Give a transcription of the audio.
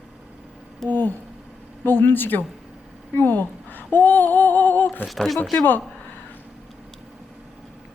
오, 막 움직여. 이거 봐봐. 오, 오, 오, 오. 대박, 다시, 다시, 다시. 대박.